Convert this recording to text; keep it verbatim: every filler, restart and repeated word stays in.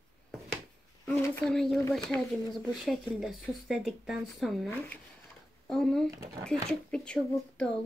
Ondan sonra yılbaşı ağacımızı bu şekilde süsledikten sonra onu küçük bir çubuk.